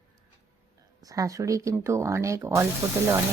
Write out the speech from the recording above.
শাশুড়ি কিন্তু অনেক অল্প তেলে অনেক।